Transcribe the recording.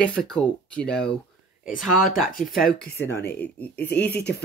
Difficult, you know. It's hard actually focusing on it. It's easy to